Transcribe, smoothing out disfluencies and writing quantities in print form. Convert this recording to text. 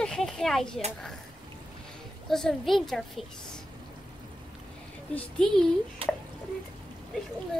En grijzig. Dat is een wintervis. Dus die moet een beetje onder.